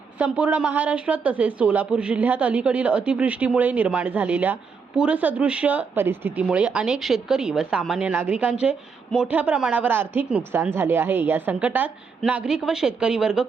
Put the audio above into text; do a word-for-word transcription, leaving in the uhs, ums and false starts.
संपूर्ण महाराष्ट्रात तसेच सोलापूर जिल्ह्यात अलीकडील अतिवृष्टीमुळे निर्माण झालेल्या पूरसदृश्य परिस्थितीमुळे अनेक शेतकरी व सामान्य नागरिकांचे मोठ्या प्रमाणावर आर्थिक नुकसान झाले आहे. या संकटात नागरिक व शेतकरी वर्ग.